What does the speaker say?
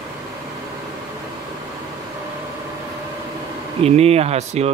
Ini hasil.